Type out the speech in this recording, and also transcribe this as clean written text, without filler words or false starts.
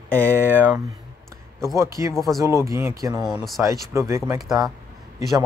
Eu vou aqui, vou fazer o login aqui no site para eu ver como é que tá e já.